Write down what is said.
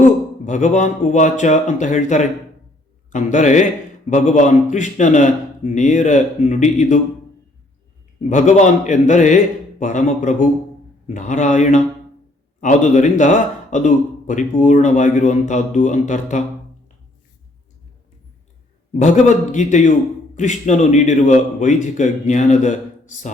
ಭಗವಾನ್ ಉವಾಚ ಅಂತ ಹೇಳ್ತಾರೆ. ಅಂದರೆ ಭಗವಾನ್ ಕೃಷ್ಣನ ನೇರ ನುಡಿ ಇದು. ಭಗವಾನ್ ಎಂದರೆ ಪರಮಪ್ರಭು ನಾರಾಯಣ. ಆದುದರಿಂದ ಅದು ಪರಿಪೂರ್ಣವಾಗಿರುವಂತಹದ್ದು ಅಂತರ್ಥ. ಭಗವದ್ಗೀತೆಯು ಕೃಷ್ಣನು ನೀಡಿರುವ ವೈದಿಕ ಜ್ಞಾನದ.